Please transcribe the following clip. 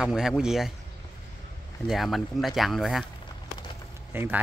Xong rồi ha quý vị ơi. Và mình cũng đã chằn rồi ha. Hiện tại.